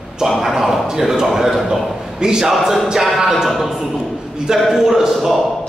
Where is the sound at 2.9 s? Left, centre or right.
Centre.